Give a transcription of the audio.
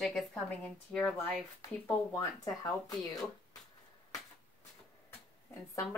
Is coming into your life. People want to help you. And somebody